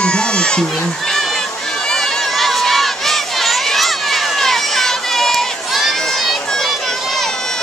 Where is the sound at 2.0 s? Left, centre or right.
Centre.